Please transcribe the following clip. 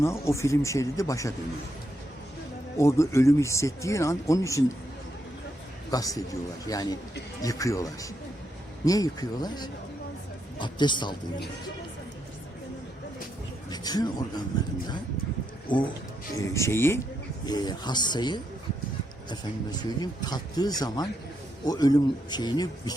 O film şeridi başa dönüyor. Orada ölümü hissettiğin an onun için gaslediyorlar. Yani yıkıyorlar. Niye yıkıyorlar? Abdest aldırıyorlar. Bütün organlarında o şeyi, hastayı efendime söyleyeyim tattığı zaman o ölüm şeyini.